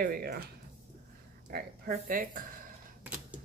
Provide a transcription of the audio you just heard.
There we go. All right, perfect.